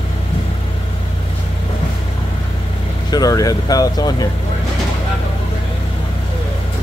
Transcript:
Should already had the pallets on here.